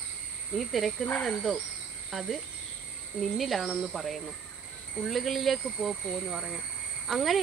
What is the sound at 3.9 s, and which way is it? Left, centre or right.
A woman's voice, centre.